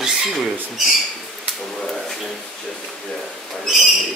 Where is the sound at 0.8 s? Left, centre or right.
Centre.